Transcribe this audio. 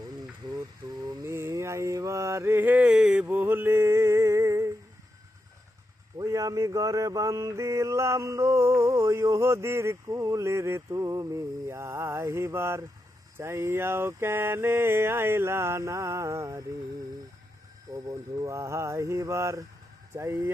বন্ধু তুমি আইবারে বলে ওই আমি ঘরে বান্দিলাম নই ওদির কুলের, তুমি আহিবার চাইয়াও কেনে আইলা নারী? ও বন্ধু আহিবার চাইয়া।